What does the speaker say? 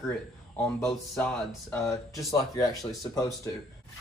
It on both sides, just like you're actually supposed to.